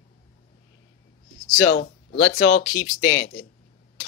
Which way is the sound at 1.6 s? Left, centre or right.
Left.